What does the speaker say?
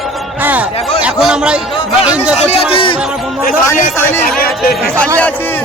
হ্যাঁ, এখন আমরা মাঠে এনজয় করছি, মানে সবাই আমার বন্ধু বান্ধব।